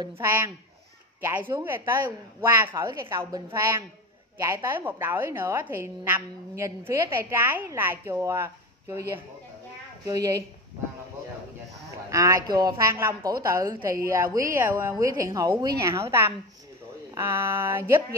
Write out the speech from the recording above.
Bình Phan, chạy xuống tới qua khỏi cái cầu Bình Phan, chạy tới một đổi nữa thì nằm nhìn phía tay trái là chùa gì? Chùa gì? Chùa Phan Long Cổ Tự. Thì quý thiện hữu, quý nhà hảo tâm giúp.